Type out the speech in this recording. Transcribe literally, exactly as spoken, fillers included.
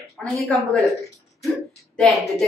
ഉണങ്ങിയ കമ്പുകൾ. Then with